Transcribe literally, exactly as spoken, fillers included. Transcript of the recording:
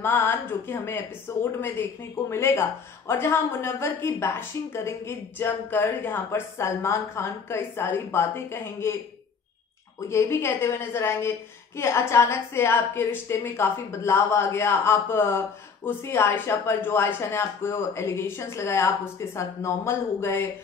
सलमान, जो कि हमें एपिसोड में देखने को मिलेगा और जहां मुनव्वर की बैशिंग करेंगे जमकर, यहां पर सलमान खान कई सारी बातें कहेंगे। वो ये भी कहते हुए नजर आएंगे कि अचानक से आपके रिश्ते में काफी बदलाव आ गया, आप उसी आयशा पर जो आयशा ने आपको एलिगेशंस लगाए आप उसके साथ नॉर्मल हो गए।